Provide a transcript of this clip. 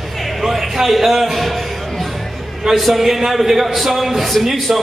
Right, okay, great song again now. We've got a song, it's a new song.